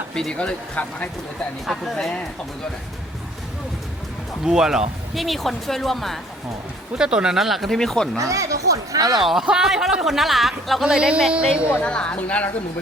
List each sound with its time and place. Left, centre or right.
0.1 s speech: centre
1.6 s speech: centre
4.4 s speech: centre
6.9 s speech: centre
8.2 s speech: right
9.2 s speech: centre
11.8 s speech: centre